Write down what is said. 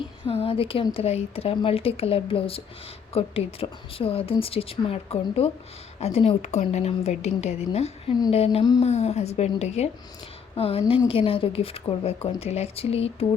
ಅದಕ್ಕೆ ಒಂಥರ ಈ ಥರ multi colour blouse ಕೊಟ್ಟಿದ್ದರು. ಸೊ ಅದನ್ನು ಸ್ಟಿಚ್ ಮಾಡಿಕೊಂಡು ಅದನ್ನೇ ಉಟ್ಕೊಂಡೆ ನಮ್ಮ ವೆಡ್ಡಿಂಗ್ ಡೇ ದಿನ. ಆ್ಯಂಡ್ ನಮ್ಮ ಹಸ್ಬೆಂಡಿಗೆ ನನಗೇನಾದರೂ ಗಿಫ್ಟ್ ಕೊಡಬೇಕು ಅಂತೇಳಿ ಆ್ಯಕ್ಚುಲಿ 2.